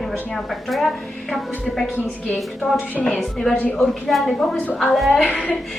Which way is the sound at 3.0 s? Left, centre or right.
Centre.